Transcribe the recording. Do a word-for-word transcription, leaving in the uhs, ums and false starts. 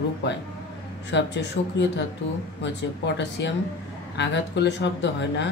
রূপায়। সবচেয়ে সক্রিয় ধাতু হচ্ছে পটাশিয়াম। আঘাত করলে শব্দ হয় না।